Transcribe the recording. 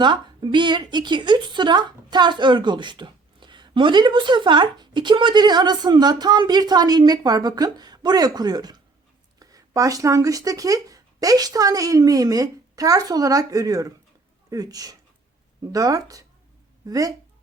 1, 2, 3 sıra ters örgü oluştu. Modeli bu sefer iki modelin arasında tam bir tane ilmek var, bakın buraya kuruyorum. Başlangıçtaki 5 tane ilmeğimi ters olarak örüyorum. 3, 4 ve